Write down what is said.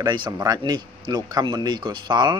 ក្តីសម្រេចនេះ លោក ខឹម មុនីកុសល។